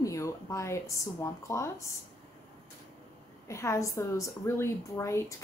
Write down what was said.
Mew by Swampgloss. It has those really bright